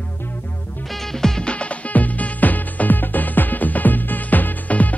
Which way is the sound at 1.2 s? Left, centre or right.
Centre.